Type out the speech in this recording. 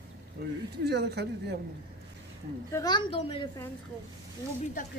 इतनी ज़्यादा खा ली थी आपने। पैगाम दो मेरे फैंस को, वो भी तक।